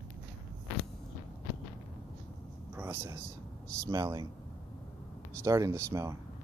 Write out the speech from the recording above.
Process. Smelling. Starting to smell.